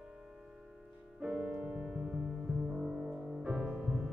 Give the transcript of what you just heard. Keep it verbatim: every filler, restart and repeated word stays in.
(no speech)